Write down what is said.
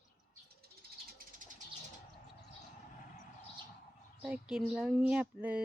ได้กินแล้วเงียบเล